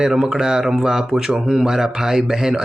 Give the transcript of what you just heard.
રમકડા રમવા આપો છો. હું મારા ભાઈ બહેન.